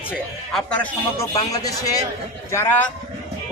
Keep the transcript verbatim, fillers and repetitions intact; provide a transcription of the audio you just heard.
আপনারা সমগ্র বাংলাদেশে যারা।